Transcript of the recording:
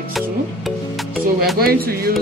Too. So we are going to use